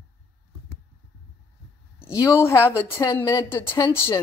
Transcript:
You'll have a 10-minute detention.